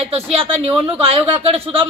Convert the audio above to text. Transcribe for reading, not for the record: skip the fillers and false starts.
तशी आता निवडणूक आयोगाकडे सुद्धा.